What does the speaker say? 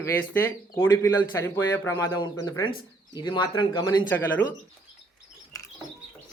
వేస్తే కోడి పిల్లలు చనిపోయే ప్రమాదం ఉంటుంది ఫ్రెండ్స్. ఇది మాత్రం గమనించగలరు.